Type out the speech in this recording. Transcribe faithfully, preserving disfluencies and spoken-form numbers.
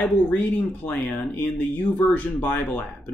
Bible reading plan in the YouVersion Bible app.